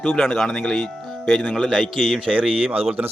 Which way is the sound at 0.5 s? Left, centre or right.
Left.